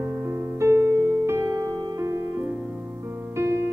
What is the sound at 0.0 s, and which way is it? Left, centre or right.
Music, right.